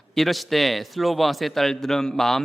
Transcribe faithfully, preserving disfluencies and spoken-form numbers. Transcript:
이르시되 슬로브핫의 딸들은 마음.